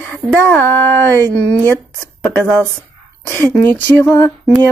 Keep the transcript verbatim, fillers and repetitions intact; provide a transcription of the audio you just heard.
Да, нет, показалось. Ничего не.